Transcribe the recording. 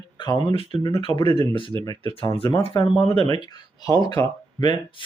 Kanun üstünlüğünü kabul edilmesi demektir. Tanzimat Fermanı demek halka ve